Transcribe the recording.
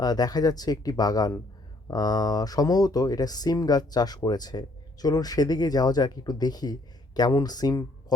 দেখা যাচ্ছে একটি বাগান, সম্ভবত এটা সিম গাছ চাষ করেছে। চলুন সেদিকে যাওয়া যাক, একটু দেখি কেমন সিম।